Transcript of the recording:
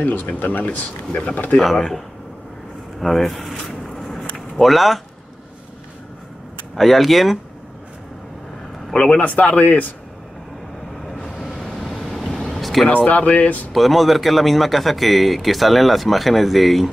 En los ventanales de la parte de abajo. A ver. Hola. ¿Hay alguien? Hola, buenas tardes. Es que buenas tardes. Podemos ver que es la misma casa que sale en las imágenes de